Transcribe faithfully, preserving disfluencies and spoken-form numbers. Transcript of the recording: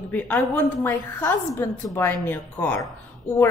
Be I want my husband to buy me a car, or